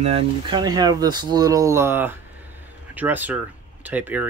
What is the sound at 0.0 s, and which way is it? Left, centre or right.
Speech, right.